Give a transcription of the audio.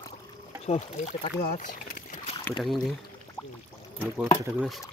সব। এই একটা টাকি মাছ। ওই টাকি দিয়ে অনেক বড় একটা টাকি মাছ।